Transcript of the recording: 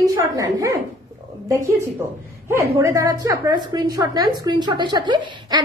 Screenshot নেন। হ্যাঁ, দেখিয়েছি তো, হ্যাঁ ধরে দাঁড়াচ্ছি, আপনারা স্ক্রিনশট নেন। স্ক্রিনশটের সাথে।